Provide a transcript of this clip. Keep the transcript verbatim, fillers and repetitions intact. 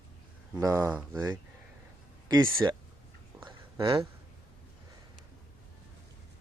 No, sì. Chi sei? Eh?